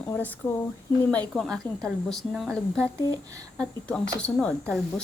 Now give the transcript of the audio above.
Oras ko, hinimay ko ang aking talbos ng alugbati at ito ang susunod, talbos.